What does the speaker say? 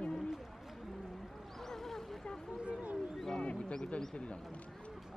うわ、もうぐちゃぐちゃにしてるじゃん、これ。